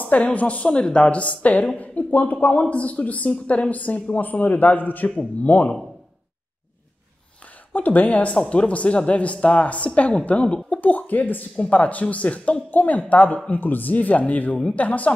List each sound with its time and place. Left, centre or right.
0.0 s a woman's voice: left
7.7 s speech: left
8.3 s a woman's voice: left
10.8 s speech: left
11.5 s a woman's voice: left
13.5 s a woman's voice: left